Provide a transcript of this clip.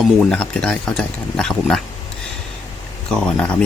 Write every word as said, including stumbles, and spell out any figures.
อมูลนะครับ จะได้เข้าใจกันนะครับผมนะ ก็นะครับ